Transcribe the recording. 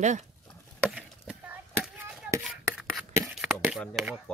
เด้อ ต้มก่อนยังมาป